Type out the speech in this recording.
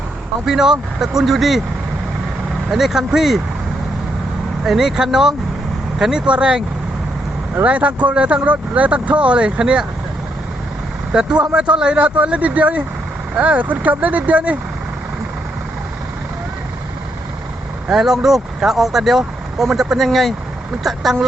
สองพี่น้องตระกูลอยู่ดี อันนี้คันพี่ อันนี้คันน้อง คันนี้ตัวแรง แรงทั้งคนแรงทั้งรถแรงทั้งท่อเลยคันเนี้ย แต่ตัวไม่เท่าไหร่นะ ตัวเล็กนิดเดียวนี่ คนขับเล็กนิดเดียวนี่ ลองดูขาออกแต่เดียวว่ามันจะเป็นยังไง มันจะจัง